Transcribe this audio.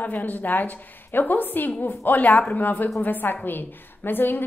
anos de idade, eu consigo olhar pro meu avô e conversar com ele. Mas eu ainda